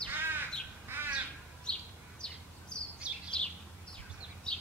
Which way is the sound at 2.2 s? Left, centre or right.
Centre.